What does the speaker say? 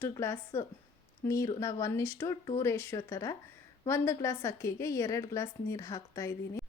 Glass ನೀರು, ನಾವು 1:2 ratio ಥರ 1 ಗ್ಲಾಸ್ ಅಕ್ಕಿಗೆ 2 ಗ್ಲಾಸ್ ನೀರು ಹಾಕ್ತಾಯಿದ್ದೀನಿ.